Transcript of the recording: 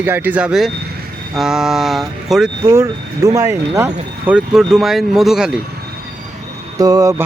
গাড়িটি যাবে ফরিদপুর ডুমাইন, না ফরিদপুর ডুমাইন মধুখালী। তো।